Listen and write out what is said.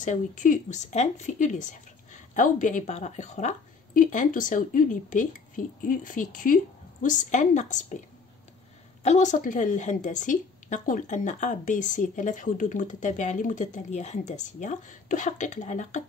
تساوي Q أس N في U لصفر، أو بعبارة أخرى UN تساوي U ل P في Q أس N ناقص P. الوسط الهندسي، نقول أن A B C ثلاث حدود متتابعة لمتتالية هندسية تحقق العلاقة.